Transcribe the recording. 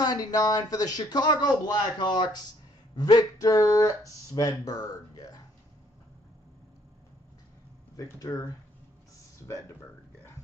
99 for the Chicago Blackhawks, Viktor Svedberg. Viktor Svedberg.